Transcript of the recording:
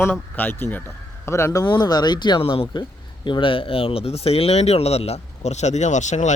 കായ്ക്കും കേട്ടോ. അപ്പോൾ 2-3 വെറൈറ്റിയാണ് നമുക്ക് ഇവിടെ ഉള്ളത്. ഇത് സെയിലിന് വേണ്ടിയുള്ളതല്ല, കുറച്ചധികം വർഷങ്ങളായി.